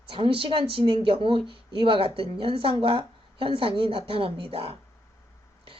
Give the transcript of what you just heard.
장시간 지낸 경우 이와 같은 현상이 나타납니다.